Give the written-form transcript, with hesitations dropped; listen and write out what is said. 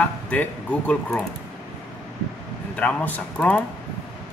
De Google Chrome. Entramos a Chrome.